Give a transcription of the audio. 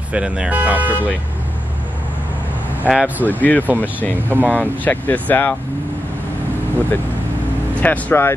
Fit in there comfortably. Absolutely beautiful machine. Come on, check this out with the test ride.